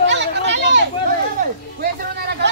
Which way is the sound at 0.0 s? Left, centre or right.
Right.